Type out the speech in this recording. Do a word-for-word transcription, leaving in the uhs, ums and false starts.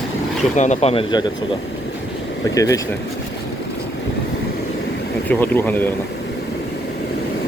Щось треба на пам'ять взяти отсюда. Таке вічне. Ну, цього друга, наверное.